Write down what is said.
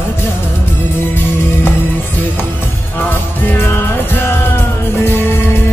जाने से, आपके आ जाने।